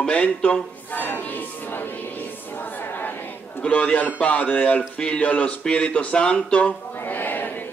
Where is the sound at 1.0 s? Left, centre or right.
Left.